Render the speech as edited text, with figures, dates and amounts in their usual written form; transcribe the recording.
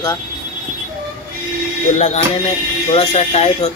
तो लगाने में थोड़ा सा टाइट होता।